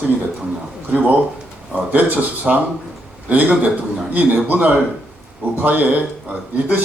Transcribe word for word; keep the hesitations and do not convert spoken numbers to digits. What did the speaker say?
박정희 대통령, 그리고 어, 대처 수상 레이건 대통령, 이 네 분을 우파의 어, 리더십.